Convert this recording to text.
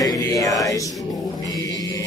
Alegría es.